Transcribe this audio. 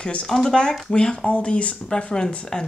Because on the back we have all these reference and